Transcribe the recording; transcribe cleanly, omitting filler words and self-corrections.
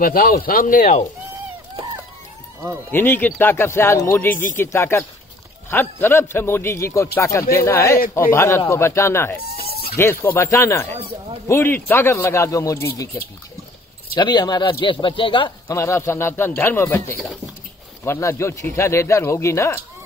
बताओ, सामने आओ। इन्हीं की ताकत से आज मोदी जी की ताकत, हर तरफ से मोदी जी को ताकत देना है और भारत को बचाना है, देश को बचाना है। पूरी ताकत लगा दो मोदी जी के पीछे, तभी हमारा देश बचेगा, हमारा सनातन धर्म बचेगा। वरना जो छीछा लेदर होगी ना।